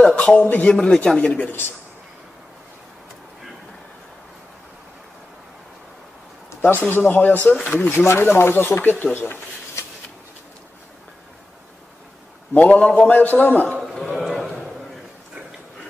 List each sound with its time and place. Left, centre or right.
0.0 s a man's voice: centre
1.2 s a man's voice: left
6.6 s a man's voice: left
7.6 s speech: left
12.5 s a man's voice: left
14.1 s a sound: centre